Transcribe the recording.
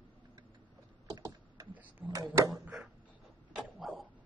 This thing doesn't work well.